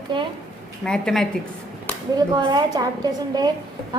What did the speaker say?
Mathematics. ഇതിൽ കുറേ chapters ഉണ്ട്.